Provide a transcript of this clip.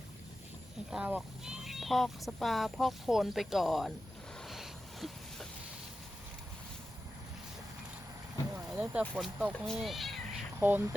คุณตาบอก พอกสปาพอกโคลนไปก่อน ไม่ไหวตั้งแต่ฝนตกนี่ โคลน